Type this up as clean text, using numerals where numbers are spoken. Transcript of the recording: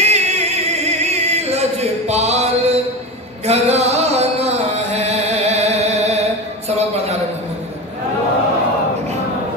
लजपाल घराना है। सलवात पढ़।